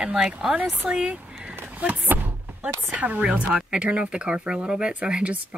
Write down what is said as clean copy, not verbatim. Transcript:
And like, honestly, let's have a real talk. I turned off the car for a little bit, so I just